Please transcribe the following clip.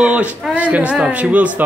She's gonna stop. She will stop.